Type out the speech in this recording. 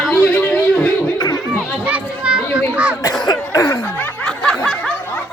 Liyuhin, liyuhin. Liyuhin.